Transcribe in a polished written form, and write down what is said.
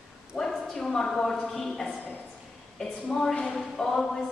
What tumor board key aspects? It's more help always.